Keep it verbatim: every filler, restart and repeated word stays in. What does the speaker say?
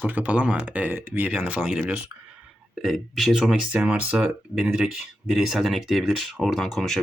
Kapalı ama e, V P N'le falan girebiliyoruz. E, bir şey sormak isteyen varsa beni direkt bireyselden ekleyebilir. Oradan konuşabilir.